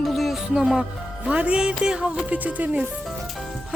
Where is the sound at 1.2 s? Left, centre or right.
Right.